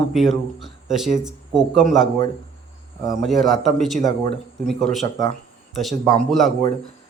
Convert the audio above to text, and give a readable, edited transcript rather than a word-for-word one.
पेरू, तसेच कोकम लागवड म्हणजे रातांबेची लागवड तुम्ही करू शकता. तसेच बांबू लागवड.